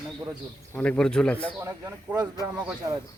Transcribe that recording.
অনেক বড় ঝুল। অনেক বড় ঝুল আছে। অনেকজন ক্রস ব্রাহ্মা কয়।